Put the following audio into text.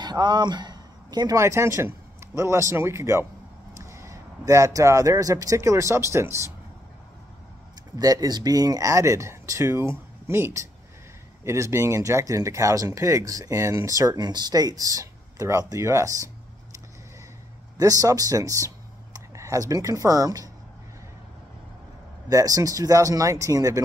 Came to my attention a little less than a week ago that there is a particular substance that is being added to meat. It is being injected into cows and pigs in certain states throughout the U.S. This substance has been confirmed that since 2019 they've been